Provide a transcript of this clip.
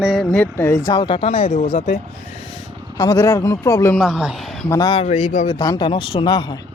Net এই জালটা টানাই দেবো, যাতে আমাদের আর কোনো প্রবলেম না হয়, মানে আর এইভাবে ধানটা নষ্ট না হয়।